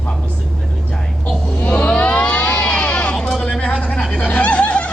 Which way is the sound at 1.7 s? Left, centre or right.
Left.